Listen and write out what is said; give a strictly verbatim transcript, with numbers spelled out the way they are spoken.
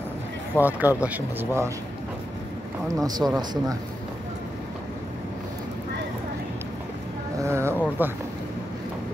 Fuad qardaşımız var. Ondan sonrasını e, orada.